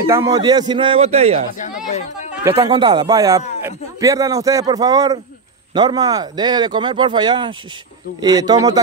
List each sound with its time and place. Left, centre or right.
0.0 s speech: centre
1.6 s speech: left
2.5 s speech: centre